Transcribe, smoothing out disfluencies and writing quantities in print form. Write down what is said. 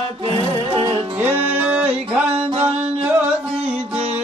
Ej, ka ndalë.